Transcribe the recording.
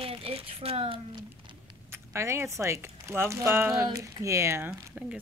And it's from, I think it's like Love Bug. Yeah, I think it's.